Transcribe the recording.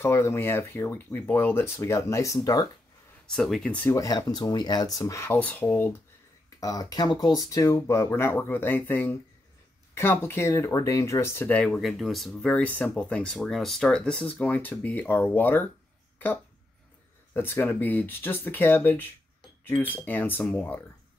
Color than we have here. We boiled it so we got it nice and dark so that we can see what happens when we add some household chemicals to, but we're not working with anything complicated or dangerous today. We're going to do some very simple things. So we're going to start. This is going to be our water cup. That's going to be just the cabbage juice and some water.